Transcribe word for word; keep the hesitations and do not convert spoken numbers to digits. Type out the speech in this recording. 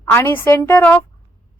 आणि centre of.